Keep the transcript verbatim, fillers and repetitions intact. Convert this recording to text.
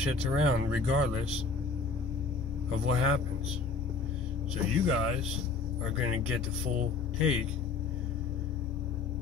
Shits around regardless of what happens. So you guys are gonna get the full take.